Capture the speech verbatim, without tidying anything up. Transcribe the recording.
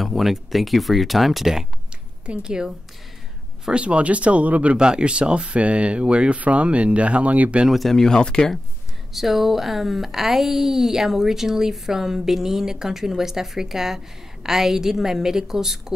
I want to thank you for your time today. Thank you. First of all, just tell a little bit about yourself, uh, where you're from, and uh, how long you've been with M U Healthcare. So um, I am originally from Benin, a country in West Africa. I did my medical school.